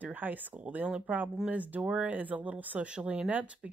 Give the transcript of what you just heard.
through high school. The only problem is Dora is a little socially inept.